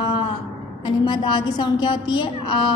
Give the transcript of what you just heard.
अलिफ मद आ की साउंड क्या होती है? आ।